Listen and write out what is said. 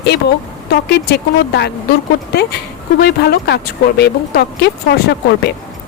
এবং ত্বকের যে কোনো দাগ দূর করতে খুবই ভালো কাজ করবে এবং ত্বককে ফর্সা করবে।